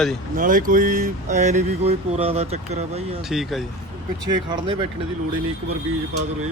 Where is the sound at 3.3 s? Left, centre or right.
Centre.